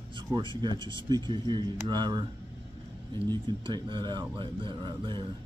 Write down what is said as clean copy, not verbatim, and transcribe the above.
Of course, you got your speaker here, your driver, and you can take that out like that right there.